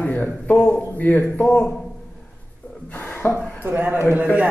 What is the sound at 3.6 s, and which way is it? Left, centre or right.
Speech, right.